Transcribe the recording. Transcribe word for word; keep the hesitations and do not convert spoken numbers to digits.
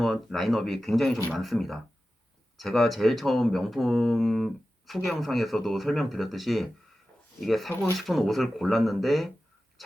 라인업이 굉장히 좀 많습니다. 제가 제일 처음 명품 소개 영상에서도 설명드렸듯이 이게 사고 싶은 옷을 골랐는데.